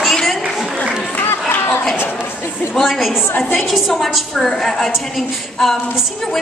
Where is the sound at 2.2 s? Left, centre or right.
Left.